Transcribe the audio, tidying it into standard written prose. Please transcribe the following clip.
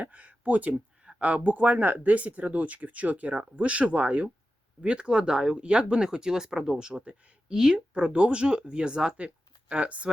Потім буквально 10 рядочків чокера вишиваю, відкладаю, як би не хотілося продовжувати. І продовжую в'язати.